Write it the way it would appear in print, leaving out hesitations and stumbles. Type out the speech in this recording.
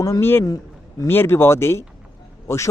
কোনো মেয়ের বিবাহ দেই, ওই।